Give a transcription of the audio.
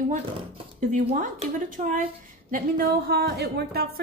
If you want, give it a try. Let me know how it worked out for